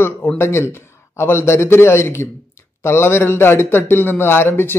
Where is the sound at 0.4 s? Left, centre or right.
Left.